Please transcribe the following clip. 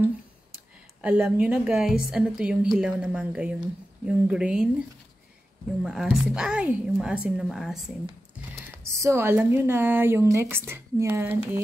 Alam nyo na guys, ano to yung hilaw na mangga, yung green, yung maasim. Ay, yung maasim na maasim. So, alam nyo na, yung next niyan.